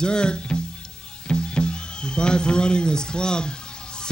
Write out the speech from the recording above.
Dirk. Goodbye for running this club.